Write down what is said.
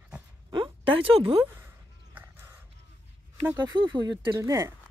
ん？大丈夫？なんかフーフー言ってるね。